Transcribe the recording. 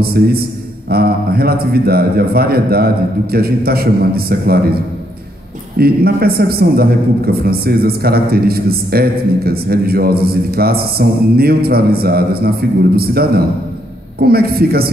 Vocês a relatividade, a variedade do que a gente está chamando de secularismo. E na percepção da República Francesa, as características étnicas, religiosas e de classe são neutralizadas na figura do cidadão. Como é que fica a